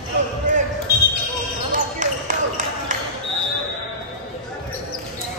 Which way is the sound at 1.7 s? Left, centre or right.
Right.